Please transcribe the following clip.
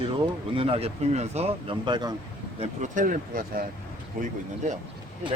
로 은은하게 풀면서 면발광 램프로 tail lamp가 잘 보이고 있는데요.